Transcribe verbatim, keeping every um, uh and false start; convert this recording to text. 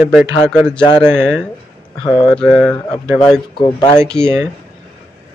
बैठा कर जा रहे हैं और अपने वाइफ को बाय किए हैं।